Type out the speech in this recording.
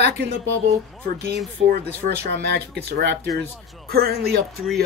Back in the bubble for Game 4 of this first round match against the Raptors. Currently up 3-0.